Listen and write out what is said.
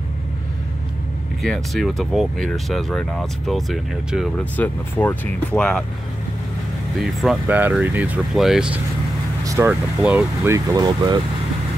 You can't see what the voltmeter says right now. It's filthy in here too, but it's sitting at 14 flat. The front battery needs replaced. It's starting to bloat and leak a little bit.